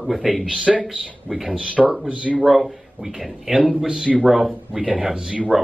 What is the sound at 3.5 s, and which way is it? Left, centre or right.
Speech, right.